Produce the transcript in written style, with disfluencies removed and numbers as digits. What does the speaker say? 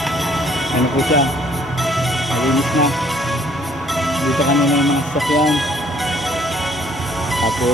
Ano po siya? Malinis na. Dito kanina yung mga sasakyan. Tapos